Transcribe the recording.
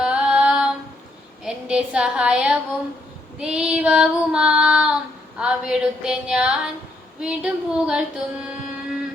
എന്റെ സഹായവും ദൈവവുമാം അവിടുത്തെ ഞാൻ വീണ്ടും പുകഴ്ത്തും.